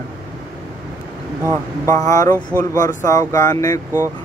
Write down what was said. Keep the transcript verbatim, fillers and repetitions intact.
बहारों फूल बरसाओ गाने को।